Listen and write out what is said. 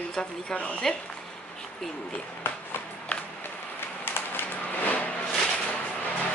Vellutata di Carose, quindi.